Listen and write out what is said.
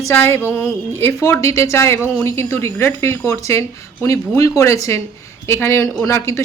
চায় এবং এফোর্ট দিতে চায় এবং উনি কিন্তু রিগ্রেট ফিল করছেন, উনি ভুল করেছেন। এখানে ওনার কিন্তু।